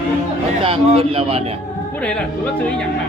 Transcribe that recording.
เขาจ้างขึ้นแล้ววะเนี่ย ผู้ใดล่ะสุรซื้ออย่างล่ะ